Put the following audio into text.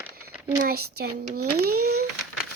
Настя ні.